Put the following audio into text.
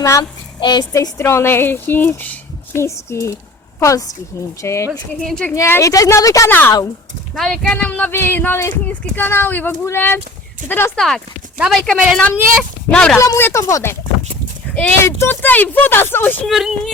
Z tej strony chiński, polski Chińczyk. Polski Chińczyk, nie? I to jest nowy kanał! Nowy kanał, nowy chiński kanał i w ogóle. To teraz tak, dawaj kamerę na mnie. Dobra. Reklamuję tą wodę. Tutaj woda z ośmiornicy.